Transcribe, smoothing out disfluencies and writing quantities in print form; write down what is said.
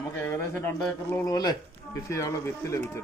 നമുക്ക് ഏകദേശം 2 ഏക്കറിലോളം അല്ലേ കൃഷി ചെയ്യാനുള്ള വിത്ത് ലഭിച്ചിട്ടുണ്ട്.